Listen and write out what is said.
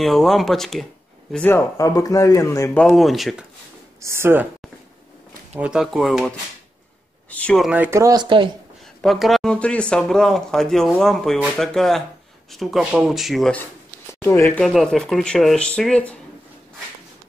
Лампочки. Взял обыкновенный баллончик с вот такой вот с черной краской. Пока внутри собрал, одел лампу, и вот такая штука получилась. В итоге, когда ты включаешь свет,